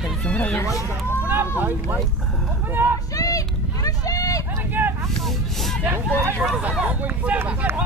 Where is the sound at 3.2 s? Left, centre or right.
Left.